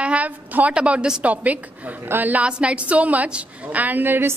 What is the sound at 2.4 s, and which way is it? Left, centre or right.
A woman's voice, centre.